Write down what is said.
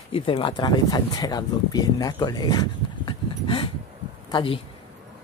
Y se me atraviesa entre las dos piernas, colega. Está allí.